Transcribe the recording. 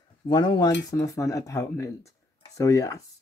101 Summer Fun Apartment. So yes.